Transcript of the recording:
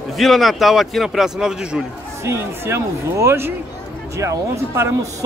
Vila Natal aqui na Praça 9 de Julho. Sim, iniciamos hoje, dia 11, paramos